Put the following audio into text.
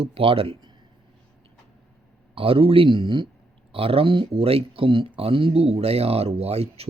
பாடல். அருளின் அறம் உரைக்கும் அன்பு உடையார் வாய்ச்சொல்.